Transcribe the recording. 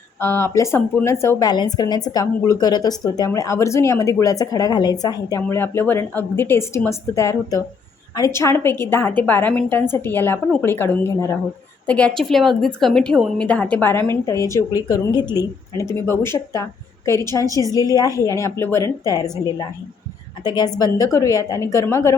आपल्या संपूर्ण चव बॅलन्स करण्याचं काम गूळ करत असतो, त्यामुळे आवर्जून यामध्ये गुळाचा खडा घालायचा आहे. त्यामुळे आपलं वरण अगदी टेस्टी मस्त तयार होतं. आणि छानपैकी 10 ते 12 मिनिटांसाठी याला आपण उकळी काढून घेणार आहोत. तर गॅसची फ्लेम अगदीच कमी ठेवून मी 10 ते 12 मिनटं याची उकळी करून घेतली आणि तुम्ही बघू शकता कैरी छान शिजलेली आहे आणि आपलं वरण तयार झालेलं आहे. आता गॅस बंद करूयात आणि गरमागरम.